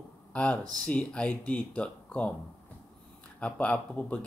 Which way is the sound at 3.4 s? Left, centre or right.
Centre.